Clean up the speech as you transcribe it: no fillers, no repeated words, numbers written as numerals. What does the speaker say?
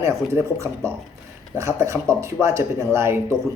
เนี่ยคุณจะได้พบคำตอบนะครับ แต่คำตอบที่ว่าจะเป็นอย่างไรตัวคุณ